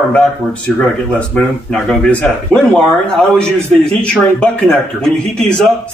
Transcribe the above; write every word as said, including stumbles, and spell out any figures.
Backwards, you're going to get less boom, you're not going to be as happy. When wiring, I always use these heat shrink butt connectors. When you heat these up,